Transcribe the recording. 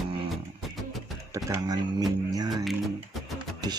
Tegangan minnya ini di